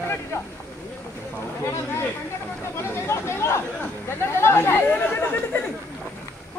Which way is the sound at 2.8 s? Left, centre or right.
Left.